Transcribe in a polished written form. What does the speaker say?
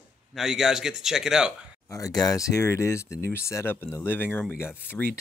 Now you guys get to check it out. All right, guys, here it is, the new setup in the living room. We got three